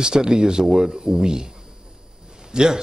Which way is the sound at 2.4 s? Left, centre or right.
Centre.